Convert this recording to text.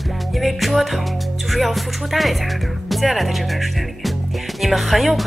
因为折腾就是要付出代价的。接下来的这段时间里面，你们很有可。